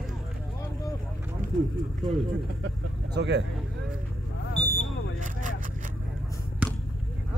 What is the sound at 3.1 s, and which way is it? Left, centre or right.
Speech, right.